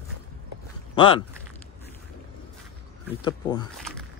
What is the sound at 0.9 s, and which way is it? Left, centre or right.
Speech, centre.